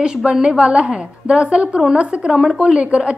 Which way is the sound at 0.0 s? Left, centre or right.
Centre.